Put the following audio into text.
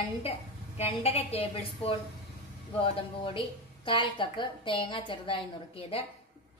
2.5 table spoon ഗോതമ്പ് പൊടി, 1/4 cup തേങ്ങ ചെറുതായി നുറുക്കിയത്.